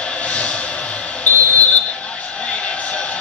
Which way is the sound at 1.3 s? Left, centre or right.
Left.